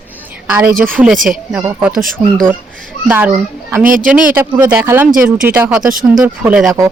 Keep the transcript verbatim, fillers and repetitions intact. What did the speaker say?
আর এই যে ফুলেছে দেখো কত সুন্দর, দারুণ। আমি এর জন্যই এটা পুরো দেখালাম যে রুটিটা কত সুন্দর ফুলে দেখো।